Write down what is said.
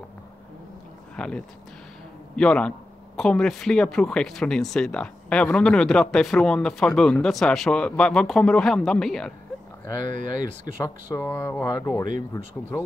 Härligt. Göran, kommer det fler projekt från din sida? Även om du nu dratt dig från förbundet så här, så vad kommer att hända mer? Jeg elsker sjakk så, og har dårlig impulskontroll.